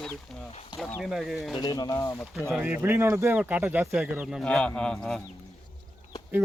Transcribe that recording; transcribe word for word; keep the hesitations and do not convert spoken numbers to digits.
ಎಲ್ಲ ಕ್ಲೀನಾಗಿ ಬಿಳಿ ನೊಣ ಮತ್ತೆ ಸರ್, ಈ ಬಿಳಿ ನೊಣದೇ ಕಾಟ ಜಾಸ್ತಿ ಆಗಿರೋದು ನಮಗೆ. ಹಾಂ ಹಾಂ ಹಾಂ.